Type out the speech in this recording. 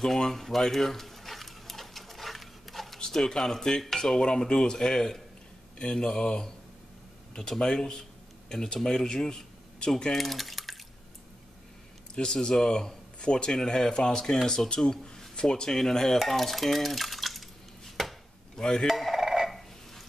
Going right here. Still kind of thick. So what I'm gonna do is add in the tomatoes and the tomato juice, 2 cans. This is a 14.5 ounce can, so 2 14.5 ounce cans right here.